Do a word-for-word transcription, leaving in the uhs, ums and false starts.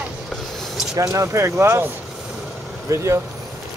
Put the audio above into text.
Got another pair of gloves? Video.